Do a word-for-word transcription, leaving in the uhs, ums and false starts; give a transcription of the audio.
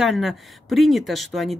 Принято, что они